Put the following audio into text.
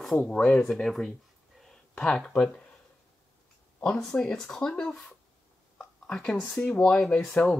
Full rares in every pack, but honestly, it's kind of, I can see why they sell